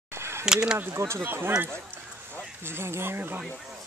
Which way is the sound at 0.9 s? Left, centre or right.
Right.